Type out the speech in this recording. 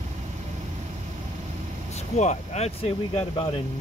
Squad, I'd say we got about a